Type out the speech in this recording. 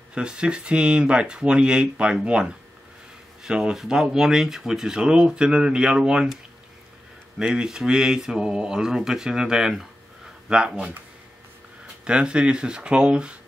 So 16 by 28 by 1. So it's about 1 inch, which is a little thinner than the other one. Maybe 3/8 or a little bit thinner than that one. Density is close.